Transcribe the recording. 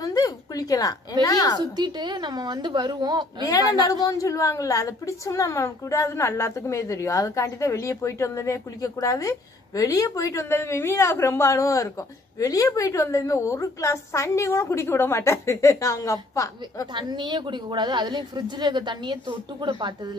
வந்து குளிக்கலாம். வெளியே சுத்திட்டு நம்ம வந்து வருவோம். வேணும் அனுபவம்னு சொல்லுவாங்கல்ல, அதை பிடிச்சோம்னா நம்ம கூடாதுன்னு எல்லாத்துக்குமே தெரியும். அதுக்காண்டி தான் வெளியே போயிட்டு வந்ததுமே குளிக்க கூடாது. வெளியே போயிட்டு வந்ததுமே மீனாவுக்கு ரொம்ப அனுபவம் இருக்கும். வெளியே போயிட்டு வந்ததுமே ஒரு கிளாஸ் தண்ணி கூட குடிக்க விட மாட்டாரு அவங்க அப்பா. தண்ணியே குடிக்க கூடாது. அதுலயும் ஃப்ரிட்ஜ்ல இருக்க தண்ணியே தொட்டு கூட பார்த்தது.